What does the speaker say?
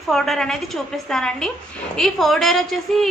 Powder అనేది చూపిస్తానండి. ఈ పౌడర్ వచ్చేసి